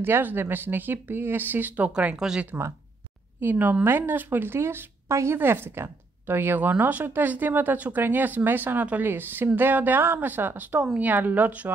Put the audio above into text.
Συνδυάζονται με συνεχή πίεση στο ουκρανικό ζήτημα. Οι Ηνωμένες Πολιτείες παγιδεύτηκαν. Το γεγονός ότι τα ζητήματα της Ουκρανίας της Μέσης Ανατολής συνδέονται άμεσα στο μυαλό τους.